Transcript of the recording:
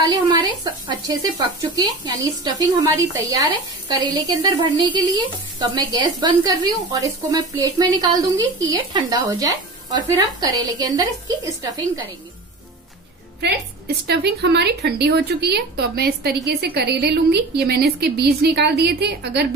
मसाले हमारे अच्छे से पक चुके हैं, यानी स्टफिंग हमारी तैयार है करेले के अंदर भरने के लिए। तो अब मैं गैस बंद कर रही हूँ और इसको मैं प्लेट में निकाल दूंगी कि ये ठंडा हो जाए और फिर हम करेले के अंदर इसकी स्टफिंग करेंगे। फ्रेंड्स, स्टफिंग हमारी ठंडी हो चुकी है। तो अब मैं इस तरीके से करेले लूंगी। ये मैंने इसके बीज निकाल दिए थे। अगर